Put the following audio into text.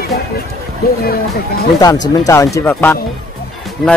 Minh Toàn xin mến chào anh chị và các bạn. Hôm nay.